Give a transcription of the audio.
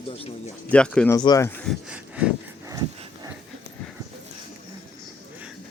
Дякую, навзаєм.